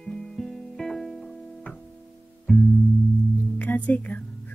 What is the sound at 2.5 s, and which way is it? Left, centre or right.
Music, centre.